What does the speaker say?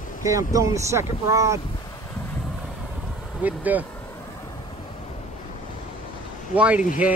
Okay, I'm throwing the second rod with the whiting head.